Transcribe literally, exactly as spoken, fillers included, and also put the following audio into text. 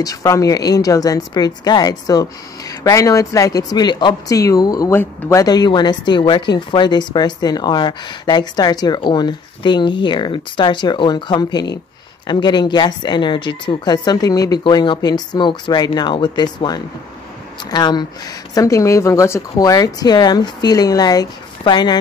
From your angels and spirits guides. So right now it's like it's really up to you with whether you want to stay working for this person or like start your own thing here, start your own company. I'm getting gas energy too, because something may be going up in smokes right now with this one. Um, something may even go to court here. I'm feeling like financial.